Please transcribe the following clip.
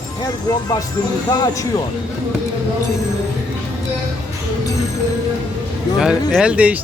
Her gol bastığımızda açıyor. Yani el değiş.